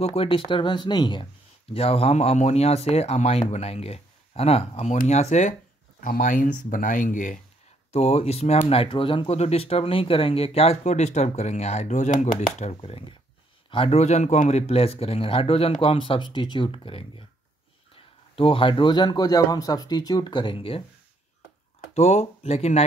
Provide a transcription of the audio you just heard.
को कोई डिस्टर्बेंस नहीं है। जब हम अमोनिया से अमाइन बनाएंगे, है ना, अमोनिया से अमाइंस बनाएंगे तो इसमें हम नाइट्रोजन को तो डिस्टर्ब नहीं करेंगे। क्या इसको डिस्टर्ब करेंगे? हाइड्रोजन को डिस्टर्ब करेंगे। हाइड्रोजन को हम रिप्लेस करेंगे, हाइड्रोजन को हम सब्सटीट्यूट करेंगे। तो हाइड्रोजन को जब हम सब्सटीट्यूट करेंगे तो लेकिन।